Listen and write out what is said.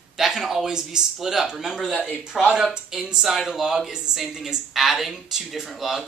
That can always be split up. Remember that a product inside a log is the same thing as adding two different log.